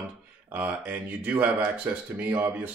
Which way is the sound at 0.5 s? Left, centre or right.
Right.